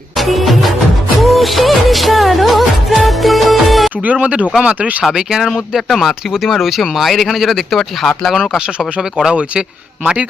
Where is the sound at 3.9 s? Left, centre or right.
Right.